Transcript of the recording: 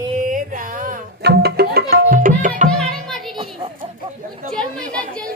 ஏதா. அடங்க மாட்டேடி. ஜென்மம் என்ன ஜென்மம்?